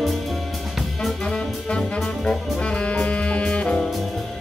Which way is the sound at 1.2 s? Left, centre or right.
Centre.